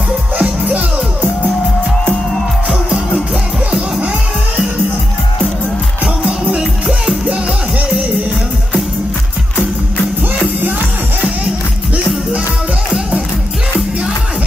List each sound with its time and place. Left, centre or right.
0.4 s music: right